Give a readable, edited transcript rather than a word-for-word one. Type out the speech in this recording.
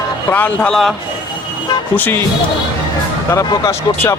প্রাণ ঢালা খুশি তারা প্রকাশ করছে।